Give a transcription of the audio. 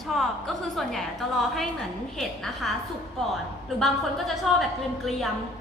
ชอบก็คือส่วนใหญ่จะรอให้เหมือนเห็ดนะคะ สุกก่อน หรือบางคนก็จะชอบแบบเกรียมๆ